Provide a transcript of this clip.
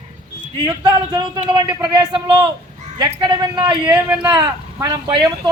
ఈ యుద్ధాలు జరుగుతున్నటువంటి ప్రదేశంలో ఎక్కడ విన్నా ఏం విన్నా మనం భయంతో.